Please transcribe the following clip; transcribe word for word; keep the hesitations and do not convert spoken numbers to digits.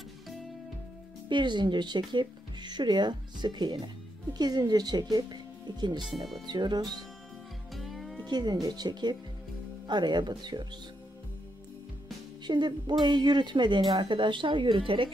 Bir zincir çekip şuraya sık iğne. İki zincir çekip ikincisine batıyoruz. İki zincir çekip araya batıyoruz. Şimdi burayı yürütme deniyor arkadaşlar. Yürüterek.